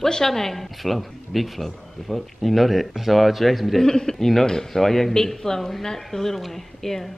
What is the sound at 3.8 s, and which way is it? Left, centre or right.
Speech, centre.